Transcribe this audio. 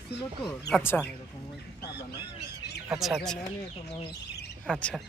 ছিল তো। আচ্ছা। এরকম হয়েছে, সাদা না। আচ্ছা আচ্ছা। এটা মহিষ। আচ্ছা।